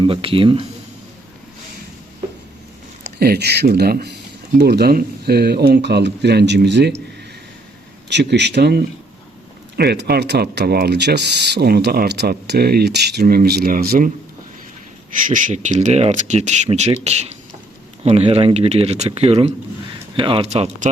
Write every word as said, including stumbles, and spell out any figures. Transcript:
Bakayım. Evet, şuradan buradan on K'lık direncimizi çıkıştan, evet, artı hatta bağlayacağız. Onu da artı hattı yetiştirmemiz lazım. Şu şekilde artık yetişmeyecek. Onu herhangi bir yere takıyorum ve artı hatta.